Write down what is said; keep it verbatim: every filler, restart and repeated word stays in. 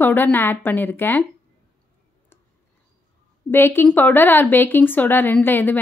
Powder நான் add பண்ணியிருக்கேன். Baking powder or baking soda ரெண்டில் எது.